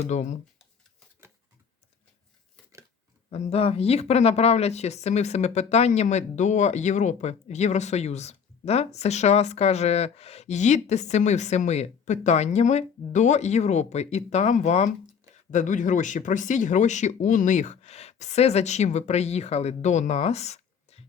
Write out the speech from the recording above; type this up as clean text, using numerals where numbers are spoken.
Додому. Да, їх перенаправлять з цими всіми питаннями до Європи, в Євросоюз. Да? США скаже: їдьте з цими всіми питаннями до Європи, і там вам дадуть гроші. Просіть гроші у них. Все, за чим ви приїхали до нас,